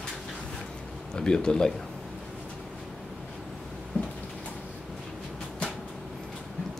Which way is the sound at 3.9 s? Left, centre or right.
Left.